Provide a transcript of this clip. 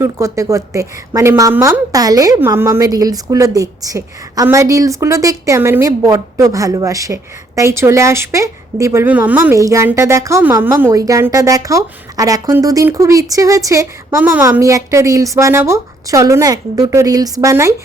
করতে করতে, মানে মাম্মাম তাহলে মাম্মামের রিলসগুলো দেখছে। আমার রিলসগুলো দেখতে আমার মেয়ে বড্ড ভালোবাসে, তাই চলে আসবে, দিয়ে বলবে মাম্মাম এই গানটা দেখাও, মাম্মাম ওই গানটা দেখাও। আর এখন দুদিন খুব ইচ্ছে হয়েছে মাম্মাম আমি একটা রিলস বানাবো, চলো না এক দুটো রিলস বানাই।